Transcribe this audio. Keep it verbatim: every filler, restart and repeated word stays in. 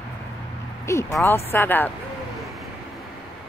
Eat. We're all set up.